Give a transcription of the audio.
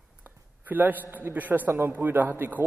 Vielleicht, liebe Schwestern und Brüder, hat die